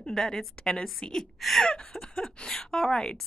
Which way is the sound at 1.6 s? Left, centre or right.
Left.